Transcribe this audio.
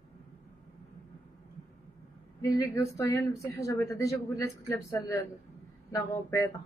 ديري لي غوستويان لبسي حاجة بيضاء. déjà قبيلات كنت لابسه la robe بيضاء.